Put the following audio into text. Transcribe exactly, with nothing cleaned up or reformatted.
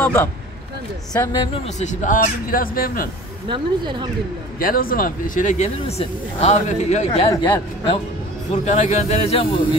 Ablam, sen memnun musun şimdi? Abim biraz memnun. Memnunuz elhamdülillah. Gel o zaman şöyle gelir misin? Abi yok, gel gel. Ben Furkan'a göndereceğim bu.